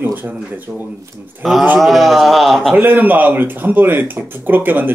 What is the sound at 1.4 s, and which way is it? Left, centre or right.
A man's voice, centre.